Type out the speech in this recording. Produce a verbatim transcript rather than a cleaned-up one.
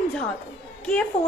Jha K phone.